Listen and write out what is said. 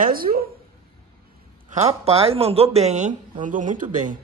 Rapaz, mandou bem, hein? Mandou muito bem.